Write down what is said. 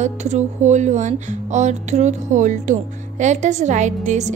Through hole 1 or through hole 2. Let us write this.